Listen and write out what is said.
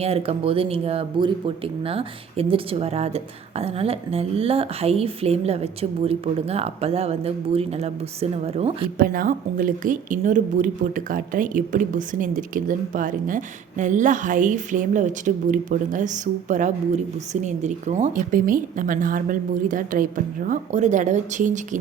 இருக்கும்போது நீங்கள் பூரி போட்டிங்கன்னா எந்திரிச்சு வராது. அதனால் நல்லா ஹை ஃப்ளேமில் வச்சு பூரி போடுங்க. அப்போ தான் வந்து பூரி நல்லா புஸ்ஸுன்னு வரும். இப்போ நான் உங்களுக்கு இன்னொரு பூரி போட்டு காட்டுறேன், எப்படி புஸ்ஸுன்னு எந்திரிக்கிறதுன்னு பாருங்கள். நல்லா ஹை ஃப்ளேமில் வச்சுட்டு பூரி போடுங்க, சூப்பராக பூரி புஸ்ஸுன்னு எந்திரிக்கும். எப்பயுமே நம்ம நார்மல் பூரி தான் ட்ரை பண்ணுறோம். ஒரு தடவை சேஞ்சுக்கு.